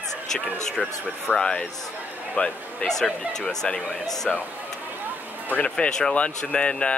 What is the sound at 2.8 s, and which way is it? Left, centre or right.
Speech, centre.